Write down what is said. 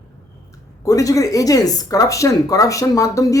কলিযুগের agents corruption, corruption মাধ্যম দিয়ে।